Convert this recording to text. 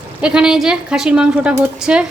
এখানে এই যে খাসির মাংসটা হচ্ছে।